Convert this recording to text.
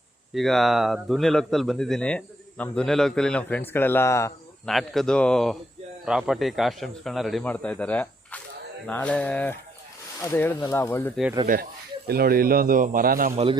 ಈಗ ಧ್ವನಿ ಲೋಕದಲ್ಲಿ ಬಂದಿದ್ದೀನಿ. ನಮ್ಮ ಧ್ವನಿ ಲೋಕದಲ್ಲಿ ನಮ್ಮ ಫ್ರೆಂಡ್ಸ್ಗಳೆಲ್ಲ ನಾಟಕದ್ದು ಪ್ರಾಪರ್ಟಿ ಕಾಸ್ಟ್ಯೂಮ್ಸ್ಗಳನ್ನ ರೆಡಿ ಮಾಡ್ತಾ ಇದ್ದಾರೆ. ನಾಳೆ ಅದೇ ಹೇಳಿದ್ನಲ್ಲ, world theatre day. ಇಲ್ಲಿ ನೋಡಿ, ಇಲ್ಲೊಂದು ಮರನ ಮಲಗಿ.